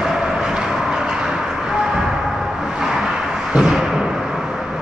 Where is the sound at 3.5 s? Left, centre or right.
Centre.